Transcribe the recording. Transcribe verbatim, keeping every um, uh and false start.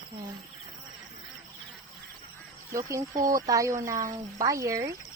Ayan. Looking po tayo ng buyer.